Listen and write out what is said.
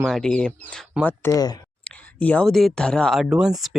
ಮಾಡಿ. ಮತ್ತು ಯಾವುದೇ ಥರ ಅಡ್ವಾನ್ಸ್.